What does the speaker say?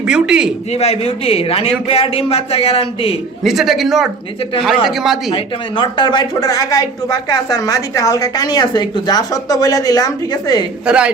Beauty. জি ভাই, beauty, running pair, ডিম বাচ্চা গ্যারান্টি। নিচেটা কি নট? নিচেরটা। হাড়িটা কি মাদি? হাড়িটা মাদি। নটটার ভাই ঠোঁটের আগা একটু বাঁকা আছে, আর মাদিটা হালকা কানি আছে একটু, যা সত্য বলে দিলাম, ঠিক আছে? রাইট।